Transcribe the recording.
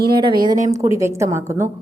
മീനയുടെ വേദനയും കൂടി വ്യക്തമാക്കുന്നു.